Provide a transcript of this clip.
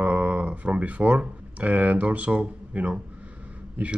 from before. And also, you know, if you